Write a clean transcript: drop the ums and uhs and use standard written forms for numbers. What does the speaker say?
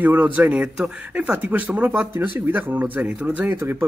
Uno zainetto, e infatti questo monopattino si guida con uno zainetto che poi